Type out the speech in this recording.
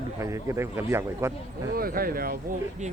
ข่อยเฮ็ดจั่งใด๋ก็เลี้ยงไว้ก่อน โอ้ย ใครแล้ว ผู้มี